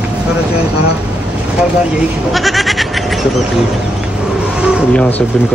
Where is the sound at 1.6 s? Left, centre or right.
Centre.